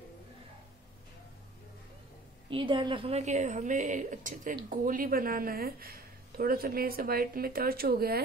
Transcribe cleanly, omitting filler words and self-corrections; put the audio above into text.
ये ध्यान रखना कि हमें अच्छे से गोली बनाना है। थोड़ा सा मेरे से वाइट में टच हो गया है।